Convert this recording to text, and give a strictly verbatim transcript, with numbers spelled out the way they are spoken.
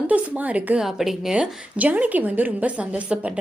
சந்தோஷமா இருக்கு அப்படின்னு ஜானகி வந்து ரொம்ப சந்தோஷப்படுறாங்க.